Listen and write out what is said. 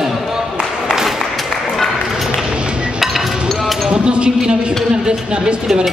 Hmotnost činky navyšujeme na 290.